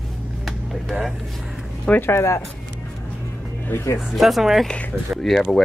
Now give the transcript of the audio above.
Like that? Let me try that. We can't see. Doesn't work. You have a